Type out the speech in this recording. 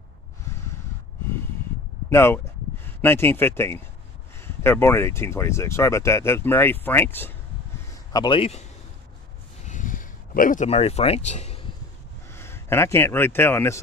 No, 1915. They were born in 1826. Sorry about that. That's Mary Franks, I believe. I believe it's a Mary Franks. And I can't really tell in this.